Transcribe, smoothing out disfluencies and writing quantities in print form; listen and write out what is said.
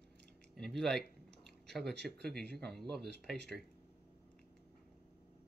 And if you like chocolate chip cookies, you're going to love this pastry.